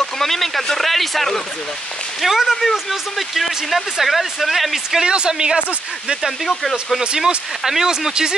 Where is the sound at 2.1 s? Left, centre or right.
Centre.